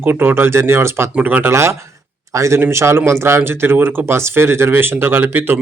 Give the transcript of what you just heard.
Total journey hours 13 గంటల 5 నిమిషాలు. మంత్రాలయం నుంచి తిరువూరుకు బస్ ఫేర్ రిజర్వేషన్తో కలిపి.